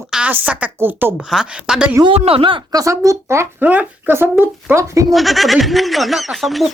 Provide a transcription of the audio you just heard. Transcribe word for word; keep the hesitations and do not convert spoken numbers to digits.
Asa ka kutob, ha? Padayon na na, kasabot ka, ha? Kasabot ka? Ingon ko padayon na na, kasabot.